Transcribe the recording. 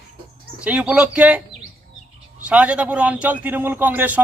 সেই উপলক্ষে শাহজাদাপুর অঞ্চল তৃণমূল কংগ্রেস।